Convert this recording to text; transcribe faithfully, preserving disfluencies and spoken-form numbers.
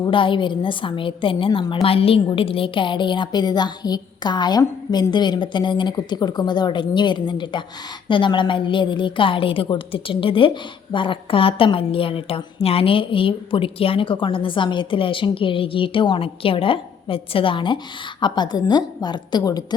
ചൂടായി വരുന്ന സമയത്ത് തന്നെ നമ്മൾ മല്ലിയും കൂടി ഇതിലേക്ക് ആഡ് ചെയ്യണം. അപ്പോൾ ഇതാ ഈ കായം വെന്ത് വരുമ്പോൾ തന്നെ ഇങ്ങനെ കുത്തി കൊടുക്കുമ്പോൾ അത് ഉടഞ്ഞ് വരുന്നുണ്ട് കേട്ടോ. ഇത് നമ്മളെ മല്ലി അതിലേക്ക് ആഡ് ചെയ്ത് കൊടുത്തിട്ടുണ്ട്. ഇത് വറക്കാത്ത മല്ലിയാണ് കേട്ടോ. ഞാൻ ഈ പൊടിക്കാനൊക്കെ കൊണ്ടുവന്ന സമയത്ത് ലേശം കഴുകിയിട്ട് ഉണക്കി അവിടെ വെച്ചതാണ്. അപ്പം അതൊന്ന് വറുത്ത് കൊടുത്ത്.